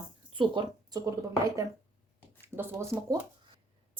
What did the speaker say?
Цукор. Цукор додавайте до свого смаку.